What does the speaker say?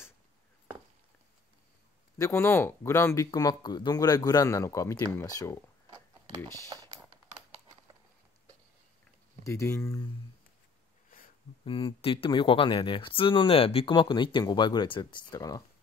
で、このグランビッグマック、どんぐらいグランなのか見てみましょう。よし。ででん。うんって言ってもよくわかんないよね。普通のね、ビッグマックの1.5倍ぐらいって言ってたかな。